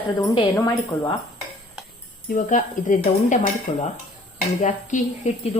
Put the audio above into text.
ಉಂಡೆಯನ್ನು ಮಾಡಿಕೊಳ್ಳುವ. ಇವಾಗ ಇದರಿಂದ ಉಂಡೆ ಮಾಡಿಕೊಳ್ಳುವ. ನಮಗೆ ಅಕ್ಕಿ ಹಿಟ್ಟಿದು.